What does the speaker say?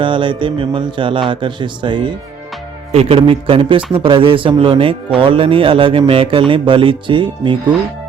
అయితే మిమ్మల్ని చాలా ఆకర్షిస్తాయి. ఇక్కడ మీకు కనిపిస్తున్న ప్రదేశంలోనే కోళ్ళని అలాగే మేకల్ని బలిచ్చి మీకు.